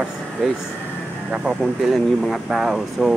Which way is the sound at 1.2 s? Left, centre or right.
Centre.